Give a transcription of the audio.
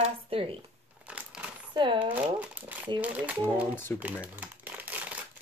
Last three. So, let's see what we get. Come on, Superman.